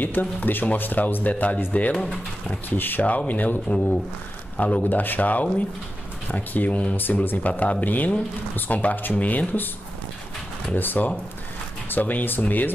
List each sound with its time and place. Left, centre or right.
0.0 s speech: left
2.8 s speech: left
3.1 s speech: left
4.8 s speech: left
7.0 s speech: left
10.7 s speech: left